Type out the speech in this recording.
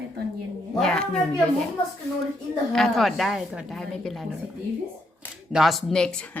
ตอนเย็นไง Ja. Waarom heb je mondmasker nodig in de อ่ะถอด huis? ได้ถอดได้ไม่เป็นไรหรอก Positief is. Das next.